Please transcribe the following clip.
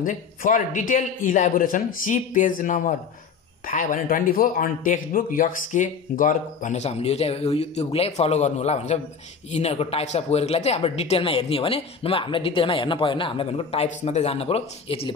For detail elaboration see page number 524 on text book SK Garg भन्ने छ। हामीले यो चाहिँ यो बुकलाई फलो गर्नु होला भनेर यिनीहरूको टाइप्स अफ वर्कलाई चाहिँ अब डिटेलमा हेर्ने हो भने नभए हामीलाई डिटेलमा हेर्न परेन, हामीलाई भनेको टाइप्स मात्रै जान्न पऱ्यो। यतिले।